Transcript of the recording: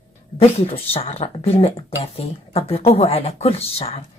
بللوا الشعر بالماء الدافئ، طبقوه على كل الشعر.